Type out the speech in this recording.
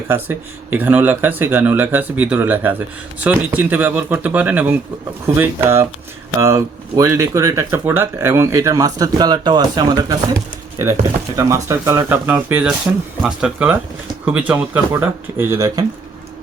আছে, এখানেও লেখা আছে, এখানেও লেখা আছে, ভিতরে লেখা আছে। সো নিশ্চিন্তে ব্যবহার করতে পারেন এবং খুবই ওয়েল ডেকোরেট একটা প্রোডাক্ট। এবং এটার মাস্টার্ড কালারটাও আছে আমাদের কাছে। এ দেখেন, এটা মাস্টার্ড কালারটা আপনারা পেয়ে যাচ্ছেন। মাস্টার্ড কালার খুবই চমৎকার প্রোডাক্ট। এই যে দেখেন।